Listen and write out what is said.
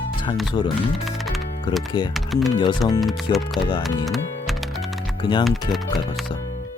찬솔은 그렇게 한 여성 기업가가 아닌 그냥 기업가로서.